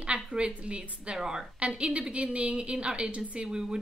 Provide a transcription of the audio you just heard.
Accurate leads there are. And in the beginning, in our agency, we were